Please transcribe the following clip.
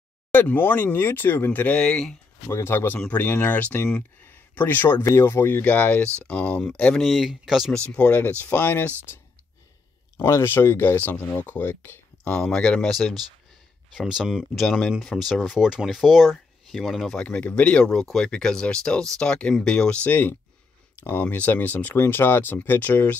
Good morning, YouTube, and today we're going to talk about something pretty interesting. Pretty short video for you guys. Evony customer support at its finest. I wanted to show you guys something real quick. I got a message from some gentleman from server 424. He wanted to know if I can make a video real quick because they're still stuck in BOC. He sent me some screenshots, some pictures.